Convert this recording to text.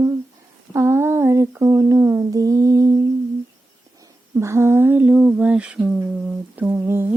আর কোনো দিন ভালোবাসো তুমি।